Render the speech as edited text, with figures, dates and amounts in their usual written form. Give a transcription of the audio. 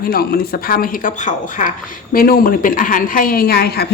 พี่น้อง มื้อนี้สิพามาเฮ็ดกับข้าวค่ะ เมนูมื้อนี้เป็นอาหารไทยง่ายๆ ค่ะ